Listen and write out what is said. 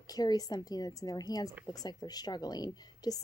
carry something that's in their hands but looks like they're struggling. Just